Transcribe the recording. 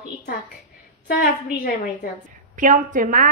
I tak, coraz bliżej, moi drodzy. 5 maj.